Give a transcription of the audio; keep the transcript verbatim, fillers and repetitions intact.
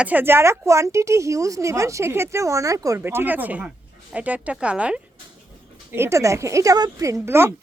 আচ্ছা, যারা quantity huge নেবেন হ্যাঁ, জি। সেক্ষেত্রে অনার করবে, ঠিক আছে? Honor করবো, হ্যাঁ। এটা একটা কালার, এটা দেখেন, এটা আবার প্রিন্ট ব্লক।